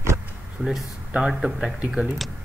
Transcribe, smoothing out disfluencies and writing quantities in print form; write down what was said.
So let's start practically.